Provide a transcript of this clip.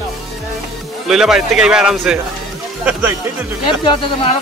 লইলে বাড়ির থেকে আইবা আরামসে।